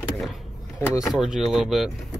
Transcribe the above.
I'm gonna pull this towards you a little bit.